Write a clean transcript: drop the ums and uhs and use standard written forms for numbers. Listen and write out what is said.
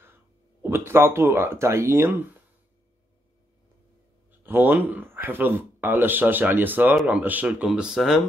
وبتعطوا تعيين هون حفظ على الشاشة على اليسار، عم بأشر لكم بالسهم.